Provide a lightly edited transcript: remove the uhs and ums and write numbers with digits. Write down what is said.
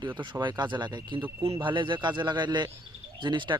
তো সবাই কাজে লাগায়, কিন্তু কোন ভালে যে কাজে লাগাইলে জিনিসটা।